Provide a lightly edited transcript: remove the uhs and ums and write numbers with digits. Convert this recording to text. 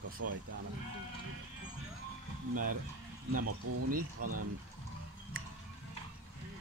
A fajtának. Mert nem a póni, hanem.